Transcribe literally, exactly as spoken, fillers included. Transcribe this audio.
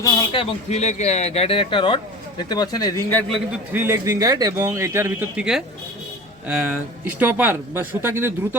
ওজন হালকা এবং থ্রি লেগ গাইডের একটা রড দেখতে পাচ্ছেন। এই রিং গাইডগুলো কিন্তু three leg ring guide এবং এটার ভিতর থেকে স্টপার বা সুতা কিন্তু দ্রুত।